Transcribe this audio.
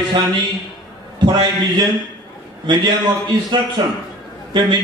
फरायसानि फराय बिजों, medium of instruction, बे।